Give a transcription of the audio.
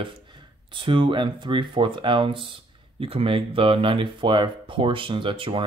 With 2 3/4 ounce, you can make the 95 portions that you want.